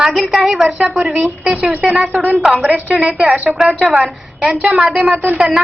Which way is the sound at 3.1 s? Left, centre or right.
Right.